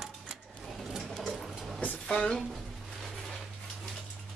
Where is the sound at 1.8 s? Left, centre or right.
Left.